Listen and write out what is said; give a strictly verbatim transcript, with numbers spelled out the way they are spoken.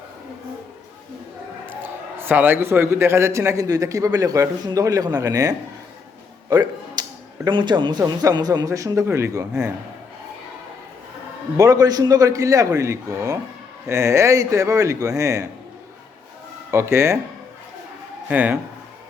সারাইগু সইগু দেখা যাচ্ছে না কিন্তু, এটা কিভাবে লেখো? একটু সুন্দর করে লেখো না কেন? ওটা মুছা মুছা মুছা মুছা মুছা, সুন্দর করে লিখো। হ্যাঁ, বড় করে সুন্দর করে ক্লিয়ার করে লিখো। হ্যাঁ, এই তো এভাবে লিখো। হ্যাঁ, ওকে, হ্যাঁ।